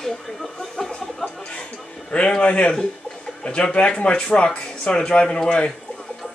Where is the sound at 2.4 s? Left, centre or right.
Left.